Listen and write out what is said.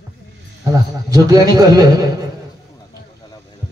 ହେଲା, ଯୋଗିଆଣୀ କହିବେ।